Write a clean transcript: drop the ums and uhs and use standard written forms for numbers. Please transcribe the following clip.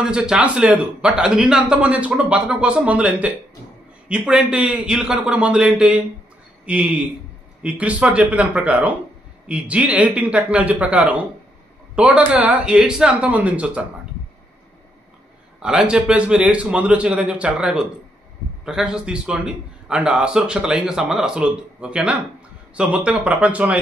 అంతమొందించే chance లేదు. But అది నిన్ను అంతమొందించకుండా బతకడం కోసం మందులు అంతే. ఇప్పుడేంటి వీళ్ళు కనుక్కున్న మందులు ఏంటి? ఈ క్రిస్పర్ చెప్పిన దాని ప్రకారం, ఈ gene editing technology ప్రకారం టోటల్గా ఈ ఎయిడ్స్ని అంతమొందించవచ్చు అనమాట. అలా అని చెప్పేసి మీరు ఎయిడ్స్కి మందులు వచ్చాయి కదా అని చెప్పి చెలరేగొద్దు, ప్రికాషన్స్ తీసుకోండి. అండ్ అసురక్షిత లైంగిక సంబంధాలు అసలు వద్దు, ఓకేనా? సో మొత్తంగా ప్రపంచంలో.